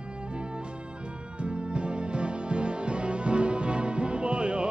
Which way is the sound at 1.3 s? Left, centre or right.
Right.